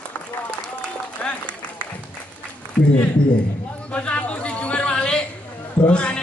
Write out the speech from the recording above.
Piye piye? Masa aku siji karo Walik. Terus? Ora.